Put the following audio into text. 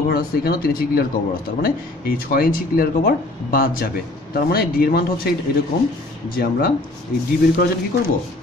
Cover আছে, এখানেও 3 ইঞ্চি clear cover আছে, তার মানে এই 6 ইঞ্চি ক্লিয়ার কভার বাদ যাবে। তার মানে ডি এর মানটা হচ্ছে এরকম যে আমরা এই ডি বের করার জন্য কী করবো?